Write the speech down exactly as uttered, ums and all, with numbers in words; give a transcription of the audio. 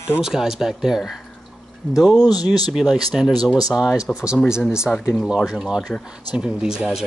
Those guys back there. Those used to be like standard Zoa size, but for some reason they started getting larger and larger. Same thing with these guys.